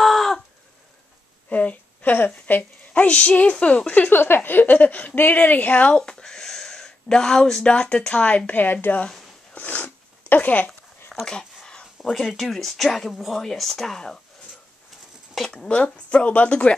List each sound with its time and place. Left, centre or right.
0.0 s chicken: centre
1.5 s a sound: left
2.3 s a woman's voice: left
5.9 s speech: centre; by 8.7 s left
9.5 s a sound: left
11.2 s speech: centre
15.5 s speech: centre